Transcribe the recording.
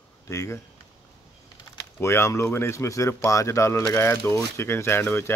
ठीक है। कोई हम लोगों ने इसमें सिर्फ $5 लगाया, 2 चिकन सैंडविच।